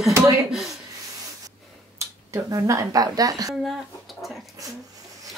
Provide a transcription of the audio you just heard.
Point. Don't know nothing about that. And that.